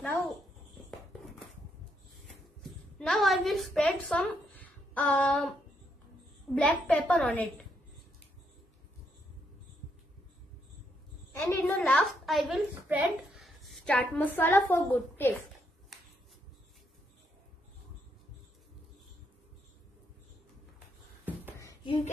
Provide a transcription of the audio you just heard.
Now I will spread some black pepper on it. And in the last I will spread chaat masala for good taste. You